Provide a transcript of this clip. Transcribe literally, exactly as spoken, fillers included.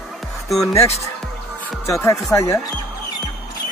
तो नेक्स्ट चौथा एक्सरसाइज है।